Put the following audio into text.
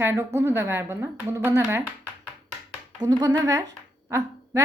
Sherlock, bunu da ver bana. Bunu bana ver. Bunu bana ver. Ah, ver.